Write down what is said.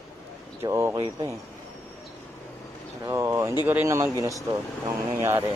Medyo okay pa eh. Pero hindi ko rin naman ginusto yung nangyari.